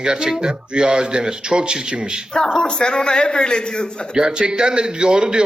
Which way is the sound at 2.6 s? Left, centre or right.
Left.